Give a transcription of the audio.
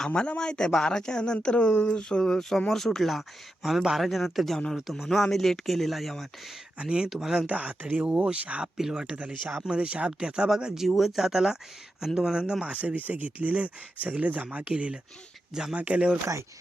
आम्हाला माहीत आहे 12च्या नंतर सोमवार सुटला, आम्ही 12च्या नंतर जेवणार होतो, म्हणून आम्ही लेट केलेला जेवण. आणि तुम्हाला सांगतो आतडी हो शाप पिल वाटत आले, शापमध्ये शाप त्याचा बघा जीवच जात आला. आणि तुम्हाला सांगतो मासं बिसं घेतलेलं सगळं जमा केलेलं. जमा केल्यावर काय?